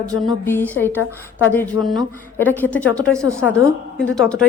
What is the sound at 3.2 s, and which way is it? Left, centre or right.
Speech, centre.